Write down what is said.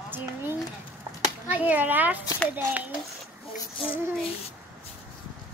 Doing here today.